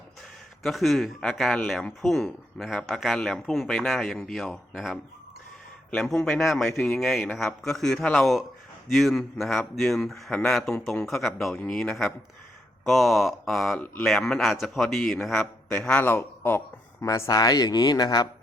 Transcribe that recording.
ก็คืออาการแหลมพุ่งนะครับ อาการแหลมพุ่งไปหน้าอย่างเดียวนะครับ แหลมพุ่งไปหน้าหมายถึงยังไงนะครับ ก็คือถ้าเรายืนนะครับ ยืนหันหน้าตรงๆเข้ากับดอกอย่างนี้นะครับ ก็แหลมมันอาจจะพอดีนะครับ แต่ถ้าเราออกมาซ้ายอย่างนี้นะครับ